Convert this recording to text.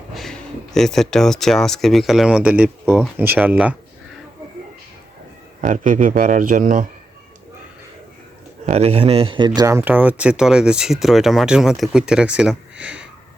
এই সাইডটা হচ্ছে আজকে বিকালের মধ্যে লিপবো ইনশাআল্লাহ। আর পেঁপে পাড়ার জন্য। আর এখানে এই ড্রামটা হচ্ছে তলায় যে ছিদ্র, এটা মাটির মধ্যে কুইতে রাখছিলাম।